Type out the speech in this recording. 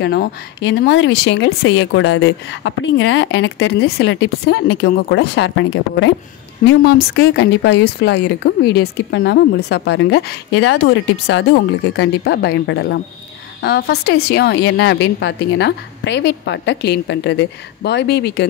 எந்த மாதிரி விஷயங்கள் செய்யக்கூடாது அப்படிங்கிற எனக்கு தெரிஞ்ச சில டிப்ஸை இன்றைக்கி உங்கள் கூட ஷேர் பண்ணிக்க போகிறேன். நியூ மாம்ஸ்க்கு கண்டிப்பாக யூஸ்ஃபுல்லாக இருக்கும். வீடியோ ஸ்கிப் பண்ணாமல் முழுசாக பாருங்கள். ஏதாவது ஒரு டிப்ஸாவது உங்களுக்கு கண்டிப்பாக பயன்படலாம். ஃபஸ்ட் விஷயம் என்ன அப்படின்னு பார்த்தீங்கன்னா, ப்ரைவேட் பார்ட்டை க்ளீன் பண்ணுறது. பாய் பேபிக்கு.